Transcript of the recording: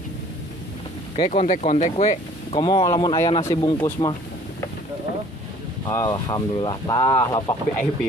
Oke, kontek-kontek we. Komo lamun aya nasi bungkus mah. Alhamdulillah tah lapak VIP.